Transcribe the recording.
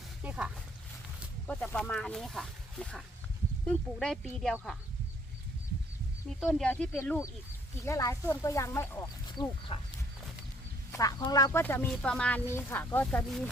นี่ค่ะ ก็จะประมาณนี้ค่ะนี่ค่ะ เพิ่งปลูกได้ปีเดียวค่ะ มีต้นเดียวที่เป็นลูกอีกหลายๆต้นก็ยังไม่ออกลูกค่ะ สระของเราก็จะมีประมาณนี้ค่ะ ก็จะมี